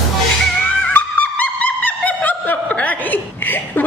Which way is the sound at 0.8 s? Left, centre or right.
Left.